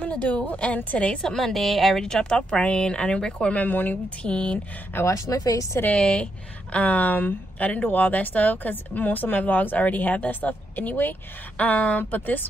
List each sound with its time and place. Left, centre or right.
0.0 s a sound: left
0.5 s a woman's voice: left
1.2 s a woman's voice: centre
2.0 s a woman's voice: centre
3.6 s speech: left
5.0 s a woman's voice: left
5.9 s speech: centre
6.7 s speech: left